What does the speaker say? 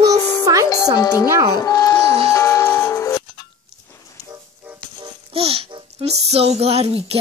We'll find something out. I'm so glad we